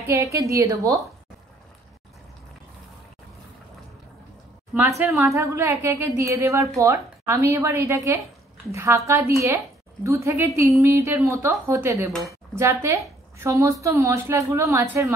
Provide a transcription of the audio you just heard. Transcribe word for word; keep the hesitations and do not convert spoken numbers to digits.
একে একে দিয়ে দেবো। মাছের মাথাগুলো একে একে দিয়ে দেওয়ার পর আমি এবার এটাকে ঢাকা দিয়ে দু থেকে তিন মিনিটের মতো হতে দেব, যাতে সমস্ত মশলাগুলো মাছের।